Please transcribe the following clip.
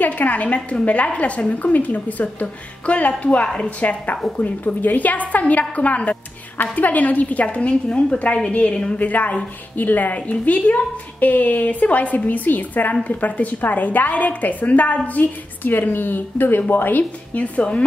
Al canale, mettere un bel like, lasciarmi un commentino qui sotto con la tua ricetta o con il tuo video richiesta. Mi raccomando, attiva le notifiche, altrimenti non potrai vedere, non vedrai il video. E se vuoi seguimi su Instagram per partecipare ai direct, ai sondaggi, scrivermi dove vuoi, insomma.